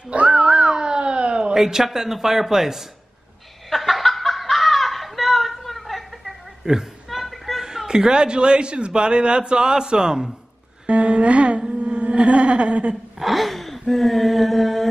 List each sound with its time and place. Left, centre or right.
0.3 s cat: centre
1.5 s speech: centre
3.7 s snicker: centre
6.6 s a woman's voice: centre
7.1 s a sound: centre
7.6 s a man's voice: centre
10.9 s music: right
13.2 s a sound: centre